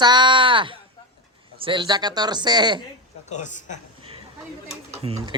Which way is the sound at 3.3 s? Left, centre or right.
Left.